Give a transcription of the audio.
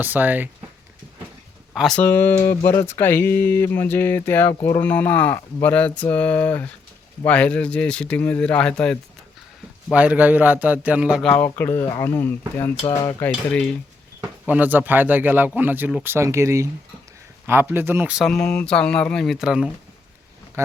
असं आहे. असं बरंच काही म्हणजे त्या कोरोनाना बऱ्याच बाहेर जे सिटीमध्ये राहत आहेत, बाहेरगावी राहतात, त्यांना गावाकडं आणून त्यांचा काहीतरी कोणाचा फायदा केला, कोणाची नुकसान केली. आपले तर नुकसान म्हणून चालणार नाही मित्रांनो.